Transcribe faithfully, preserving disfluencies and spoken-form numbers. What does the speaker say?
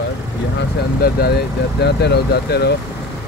यहाँ से अंदर जाते जाते रहो जाते रहो।